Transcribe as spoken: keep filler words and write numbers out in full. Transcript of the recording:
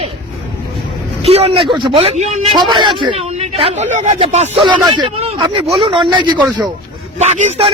কি অন্যায় করেছে বলেন? সবাই আছে, এত লোক আছে, পাঁচশো লোক আছে, আপনি বলুন অন্যায় কি করেছো? পাকিস্তান।